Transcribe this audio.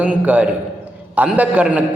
அகங்காரி. அந்த கரணத்தில்.